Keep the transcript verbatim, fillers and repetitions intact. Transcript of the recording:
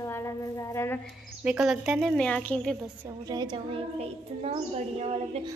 वाला नज़ारा ना, मेरे को लगता है ना मैं आके यहीं पे बस जाऊँ, रह जाऊँ यहीं पे, इतना बढ़िया वाला।